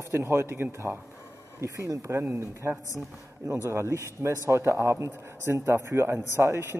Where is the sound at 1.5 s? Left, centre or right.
Right.